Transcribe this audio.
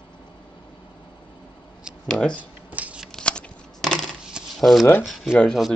Nice. Jose, you got yourself the